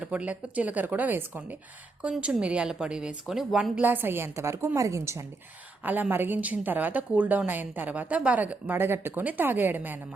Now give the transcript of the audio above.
పొడి లేకపోతే జీలకర్ర కూడా వేసుకోండి. కొంచెం మిరియాల పొడి వేసుకొని 1 గ్లాస్ అయ్యేంత వరకు మరిగించండి. అలా మరిగించిన తర్వాత కూల్ డౌన్ అయిన తర్వాత వడగట్టుకొని తాగేయడమే అన్నమాట.